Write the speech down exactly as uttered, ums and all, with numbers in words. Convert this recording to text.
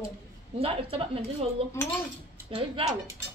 لا الطبق مليان والله، ماليش دعوه.